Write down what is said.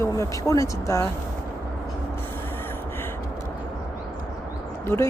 오면 피곤해진다. 노래.